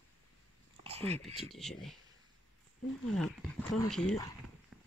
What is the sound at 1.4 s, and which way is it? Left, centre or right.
Speech, centre.